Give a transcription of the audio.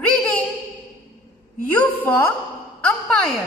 Reading. U for umpire.